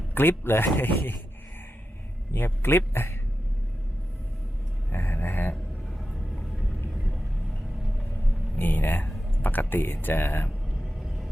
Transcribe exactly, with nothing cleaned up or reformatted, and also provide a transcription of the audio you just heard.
กริบเลย เงียบกริบ อ่านะฮะ นี่นะ ปกติจะ